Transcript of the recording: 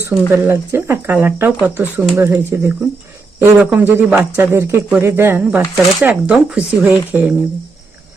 সুন্দর লাগছে আর কালারটাও কত সুন্দর হয়েছে দেখুন। এইরকম যদি বাচ্চাদেরকে করে দেন, বাচ্চারা তো একদম খুশি হয়ে খেয়ে নেবে।